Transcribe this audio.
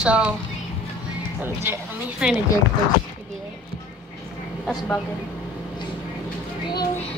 So let me find a good place to do it. That's about good.